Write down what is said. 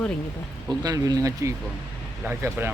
போகிறீங்க இப்போ? பொங்கல் நிகழ்ச்சிக்கு போகிறோம். லாஸ்ட்டாக.